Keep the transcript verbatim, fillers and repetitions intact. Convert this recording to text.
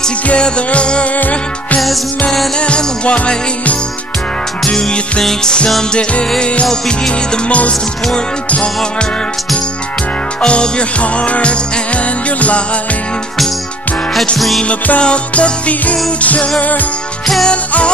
Together as man and wife. Do you think someday I'll be the most important part of your heart and your life? I dream about the future and all.